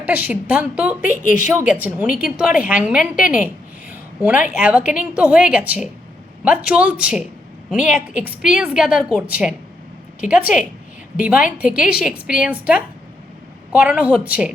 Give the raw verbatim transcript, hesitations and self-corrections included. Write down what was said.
একটা সিদ্ধান্ততে এসেও গেছেন। উনি কিন্তু আর হ্যাংম্যান টেনে, ওনার অ্যাওয়াকেনিং তো হয়ে গেছে বা চলছে, উনি এক এক্সপিরিয়েন্স গ্যাদার করছেন, ঠিক আছে? ডিভাইন থেকেই সেই এক্সপিরিয়েন্সটা করানো হচ্ছে।